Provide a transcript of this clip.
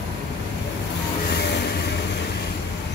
(no speech)